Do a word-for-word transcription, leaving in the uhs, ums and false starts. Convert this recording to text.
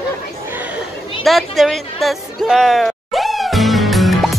That's the Rintas girl.